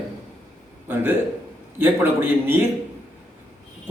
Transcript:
வந்து ஏற்படக்கூடிய நீர்.